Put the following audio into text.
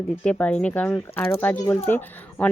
দিতে পারিনি, কারণ আরও কাজ বলতে।